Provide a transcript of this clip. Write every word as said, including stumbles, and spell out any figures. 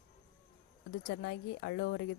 ಅದು ಚೆನ್ನಾಗಿ ಅಳ್ಳೋವರೆಗೆ.